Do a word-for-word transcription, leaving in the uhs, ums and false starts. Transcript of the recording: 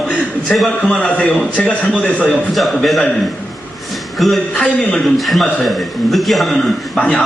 제발 그만하세요. 제가 잘못했어요. 붙잡고 매달립니다. 그 타이밍을 좀 잘 맞춰야 돼요. 좀 늦게 하면은 많이.